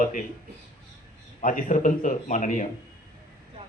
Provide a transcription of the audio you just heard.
गावातील माजी सरपंच माननीय.